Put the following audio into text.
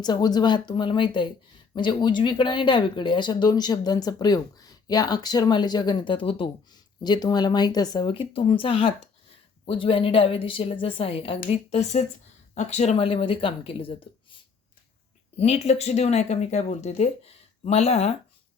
तुमचा उजवा हात तुम्हाला माहीत आहे, म्हणजे उजवीकडे आणि डावीकडे अशा दोन शब्दांचा प्रयोग या अक्षरमालेच्या गणितात होतो, जे तुम्हाला माहीत असावं की तुमचा हात उजव्या आणि डाव्या दिशेला जसा आहे अगदी तसेच अक्षरमालेमध्ये काम केलं जातं. नीट लक्ष देऊन ऐका मी काय बोलते ते. मला.